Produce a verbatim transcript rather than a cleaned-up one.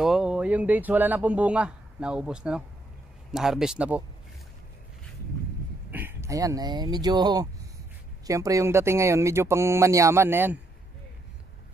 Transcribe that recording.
So, yung dates wala na pong bunga. Naubos na, no. Na-harvest na po. Ayan, eh, medyo siyempre yung dating ngayon medyo pang manyaman na yan.